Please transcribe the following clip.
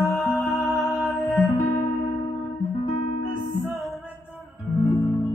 किस्सों में तुम।